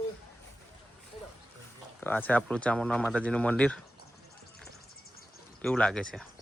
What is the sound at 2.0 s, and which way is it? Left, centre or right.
Speech, centre.